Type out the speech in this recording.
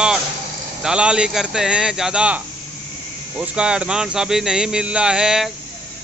दलाली करते हैं ज़्यादा, उसका एडवांस अभी नहीं मिल रहा है।